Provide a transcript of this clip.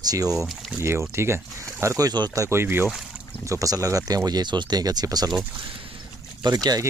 अच्छी हो, ये हो, ठीक है। हर कोई सोचता है, कोई भी हो जो फसल लगाते हैं वो ये सोचते हैं कि अच्छी फसल हो, पर क्या है कि।